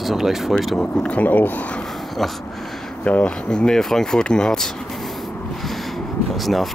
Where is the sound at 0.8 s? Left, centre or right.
Centre.